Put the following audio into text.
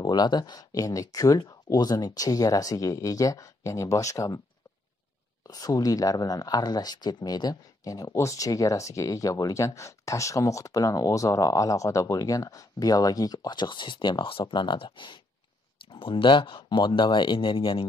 Bo'ladi. Endi ko'l o'zini chegarasiga ega, ya'ni boshqa suvlilar bilan aralashib ketmaydi, ya'ni o'z chegarasiga ega bo'lgan, tashqi muhit bilan o'zaro aloqada bo'lgan biologik ochiq sistema hisoblanadi. Bunda modda va energiyaning.